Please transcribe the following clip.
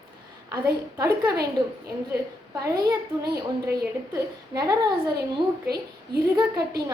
அதை தடுக்க வேண்டும் என்று பழைய துணி ஒன்றை எடுத்து நடராசரின் மூக்கை இறுக கட்டினார்.